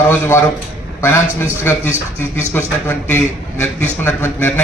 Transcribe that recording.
రోజు వారు finance minister గా తీసుకున్నటువంటి నిర్ణయం.